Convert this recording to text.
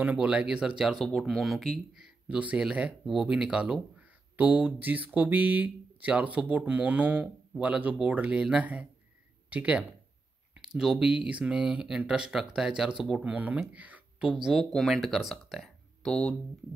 ने बोला है कि sir 400 vote mono की जो सेल है वो भी निकालो। तो जिसको भी 400 वोट मोनो वाला जो बोर्ड लेना है, ठीक है, जो भी इसमें इंटरेस्ट रखता है 400 वोट मोनो में, तो वो कमेंट कर सकता है। तो।